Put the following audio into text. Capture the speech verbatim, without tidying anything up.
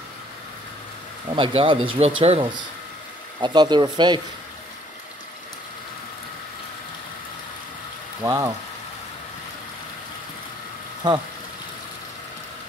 Oh my God, there's real turtles. I thought they were fake. Wow. Huh.